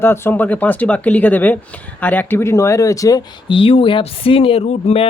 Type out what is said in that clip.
সম্পর্কে পাঁচটি বাক্যে লিখে দেবে। আর অ্যাক্টিভিটি 9 রয়েছে, You have seen a route map.